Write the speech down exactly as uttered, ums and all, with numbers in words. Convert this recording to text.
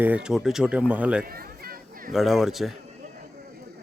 हे छोटे छोटे महल आहेत गडावरचे.